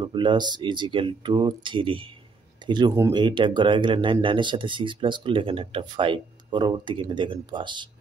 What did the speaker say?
Plus is equal to 3, 3 home 8, এক ঘর আগে গেলে 9, 9-এর সাথে 6 প্লাস করলে এখানে একটা 5। পরবর্তী গেমে দেখেন পাস।